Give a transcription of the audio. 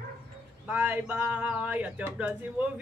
Bye, bye. Até o próximo vídeo.